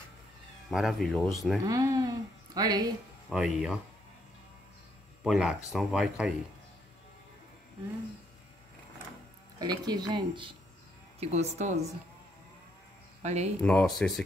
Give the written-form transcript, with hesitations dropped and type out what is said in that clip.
Maravilhoso, né? Olha aí. Aí, ó. Põe lá, que senão vai cair. Olha aqui, gente. Que gostoso. Olha aí. Nossa, esse